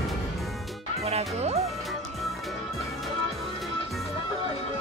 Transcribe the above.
뭐라고?